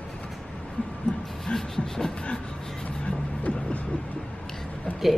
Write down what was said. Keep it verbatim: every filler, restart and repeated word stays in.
Okay.